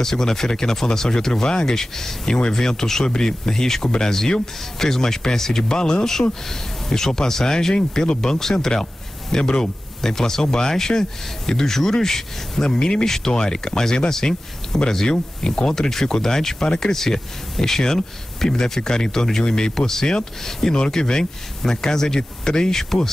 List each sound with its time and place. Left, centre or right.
0.0 s speech: centre
16.5 s speech: left
16.8 s speech: centre